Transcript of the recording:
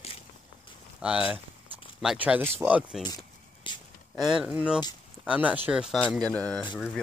I might try this vlog thing. And, you know, I'm not sure if I'm gonna reveal.